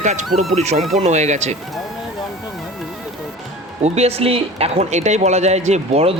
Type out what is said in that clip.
কাজ পুরোপুরি সম্পূর্ণ হয়ে গেছে। অবভিয়াসলি এখন এটাই বলা যায় যে বড়।